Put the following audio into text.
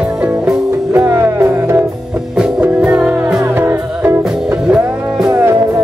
La la. La.